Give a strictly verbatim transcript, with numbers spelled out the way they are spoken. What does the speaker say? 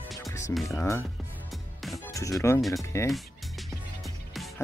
좋겠습니다. 자, 고추줄은 이렇게.